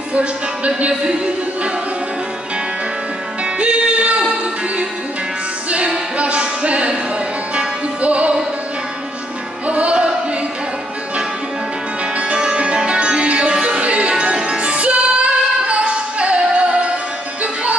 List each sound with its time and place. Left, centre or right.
0.1 s speech: right
3.5 s music: right
5.7 s music: right
9.7 s music: right
12.2 s music: right